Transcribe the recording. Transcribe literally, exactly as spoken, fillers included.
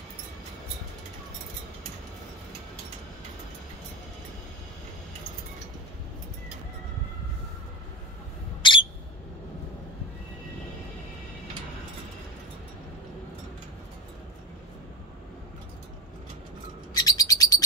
(no speech)